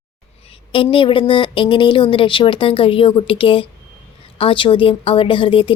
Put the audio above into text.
എന്നെ ഇവിടുന്ന് എങ്ങനെയും ഒന്ന് രക്ഷപ്പെടുത്താൻ കഴിയുമോ കുട്ടിക്ക്? ആ ചോദ്യം അവരുടെ ഹൃദയത്തിന്.